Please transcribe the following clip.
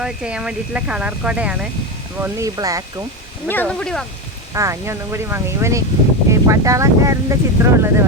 ചെയ്യാൻ വേണ്ടിയിട്ടുള്ള കളർ കൊടയാണ്. അപ്പോൾ ഒന്ന് ഈ ബ്ലാക്കും. ഇനി ഒന്നും കൂടി വാങ്ങും. ആ, ഇനി ഒന്നും കൂടി വാങ്ങും. ഇവന് ഈ പട്ടാളക്കാരന്റെ ചിത്രമുള്ളത്.